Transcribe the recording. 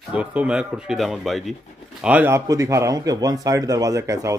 दोस्तों मैं खुर्शीद अहमद भाई जी आज आपको दिखा रहा हूं कि वन साइड दरवाज़ा कैसा होता।